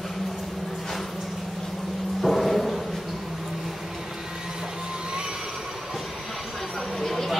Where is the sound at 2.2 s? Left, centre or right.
Centre.